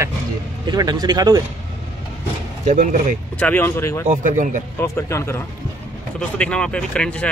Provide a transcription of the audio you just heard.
जी। एक बार ढंग से दिखा दोगे? चाबी ऑन कर भाई। चाबी ऑन करो एक बार। ऑफ करके ऑन कर। ऑफ करके ऑन करो। हाँ। तो दोस्तों देखना वहाँ पे अभी करंट जैसा।